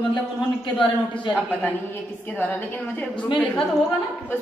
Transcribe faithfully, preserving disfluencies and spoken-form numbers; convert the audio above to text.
मतलब उन्होंने के द्वारा नोटिस जारी? अब पता नहीं ये किसके द्वारा, लेकिन मुझे उसमें लिखा तो होगा ना।